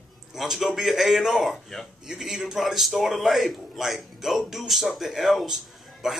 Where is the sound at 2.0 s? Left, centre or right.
Centre.